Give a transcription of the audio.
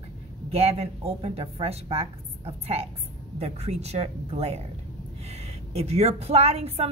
Gavin opened a fresh box of tacks. The creature glared. If you're plotting some